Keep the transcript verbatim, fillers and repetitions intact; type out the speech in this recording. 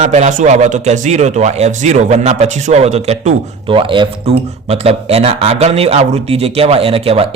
પહેલા શું આવે? તો કે ઝીરો, તો આ એફ ઝીરો. વનના પછી શું આવે? તો કે ટુ, તો આ એફ ટુ. મતલબ એના આગળની આવૃત્તિ જે કહેવાય એને કહેવાય.